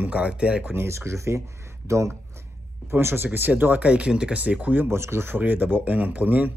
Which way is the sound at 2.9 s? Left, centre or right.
Right.